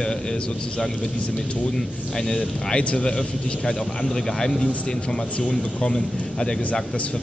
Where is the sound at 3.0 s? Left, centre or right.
Left.